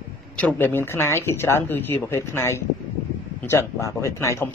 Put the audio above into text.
ជ្រូកដែលមានខ្នាយភាគច្រើនគឺជាប្រភេទខ្នាយអញ្ចឹងបាទប្រភេទខ្នាយធំ។